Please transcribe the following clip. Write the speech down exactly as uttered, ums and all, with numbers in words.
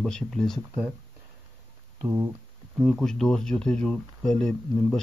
Membership ले सकता है। तो क्योंकि कुछ दोस्त जो थे जो पहले मेंबर।